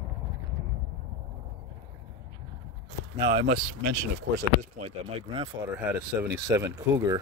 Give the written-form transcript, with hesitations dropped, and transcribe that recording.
Now, I must mention, of course, at this point that my grandfather had a 77 Cougar.